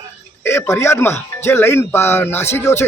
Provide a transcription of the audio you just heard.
એ ફરિયાદમાં જે લઈને નાસી ગયો છે.